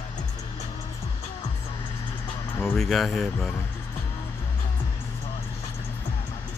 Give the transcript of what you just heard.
What we got here, buddy?